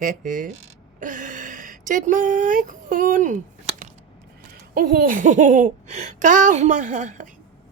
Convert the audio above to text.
เจ็ดไม้คุณ โอ้โหเก้าไม้